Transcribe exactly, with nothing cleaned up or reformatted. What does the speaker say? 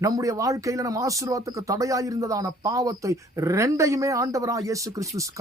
நம்முடைய வாழ்க்கையில நம் ஆசீர்வாதத்துக்கு தடையாயிருந்ததான பாவத்தை ரெண்டையுமே ஆண்டவராய் இயேசு கிறிஸ்து.